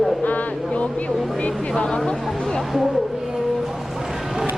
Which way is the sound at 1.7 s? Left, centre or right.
Left.